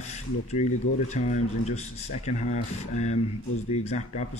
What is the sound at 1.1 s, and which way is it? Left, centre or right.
Speech, centre.